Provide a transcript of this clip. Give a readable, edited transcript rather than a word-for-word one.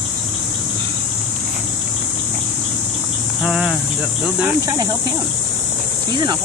They'll do it. I'm trying to help him. He's in a